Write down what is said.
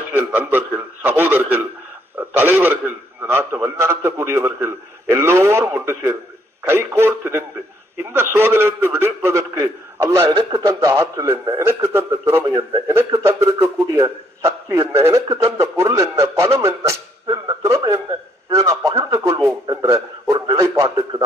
அரசியல் நண்பர்கள், சகோதரர்கள், தலைவர்கள், இந்த நாட்டை வழிநடத்தக்கூடியவர்கள் எல்லோரும் ஒன்று சேர்ந்து கைகோர்த்து நின்று இந்த சோதனையிலிருந்து விடுவிப்பதற்கு அல்லாஹ் எனக்கு தந்த ஆற்றல் என்ன, எனக்கு தந்த திறமை என்ன, எனக்கு தந்திருக்கக்கூடிய சக்தி என்ன, எனக்கு தந்த பொருள் என்ன, பணம் என்ன, திறமை என்ன, இதை நான் பகிர்ந்து கொள்வோம் என்ற ஒரு நிலைப்பாட்டுக்கு.